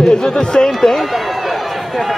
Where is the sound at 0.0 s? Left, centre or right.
Left.